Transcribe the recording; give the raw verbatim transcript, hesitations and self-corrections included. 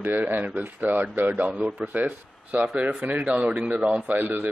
There, and it will start the download process. So after you finish downloading the ROM file, the zip